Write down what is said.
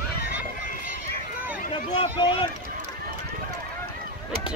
Get that block on. Good.